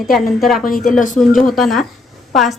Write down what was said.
त्यानंतर आपण इथे लसूण जो होता ना 5